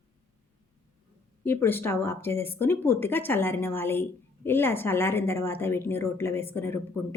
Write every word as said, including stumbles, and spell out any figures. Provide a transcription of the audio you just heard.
ఇప్పుడు stove off చేసేసుకొని పూర్తిగా చల్లారనివ్వాలి. ఇలా చల్లారిన తర్వాత వీటిని రోట్లో వేసుకొని రుబ్బుకుంటే.